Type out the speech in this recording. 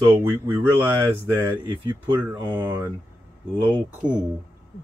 So we realized that if you put it on low cool,